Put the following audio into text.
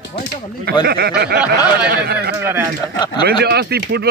मैले अस्ति फुटबल।